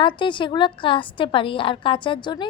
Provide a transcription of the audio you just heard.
যাতে সেগুলো কাচতে পারি। আর কাচার জন্যে।